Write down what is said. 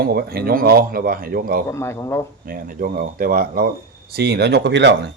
งเอาให้โยงเอาเราว่าให้โยงเอา ความหมายของเรา แม่นให้โยงเอา แต่ว่าเราซีแล้วยกก็พี่แล้วนี่